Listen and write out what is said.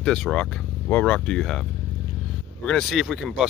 This rock. What rock do you have? We're gonna see if we can bust.